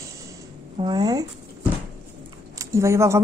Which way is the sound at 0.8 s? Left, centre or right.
Centre.